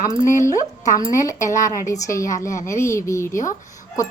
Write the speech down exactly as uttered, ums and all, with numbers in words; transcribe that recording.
Thumbnail thumbnail ఎలా ready చేయాలి అనేది ఈ వీడియో.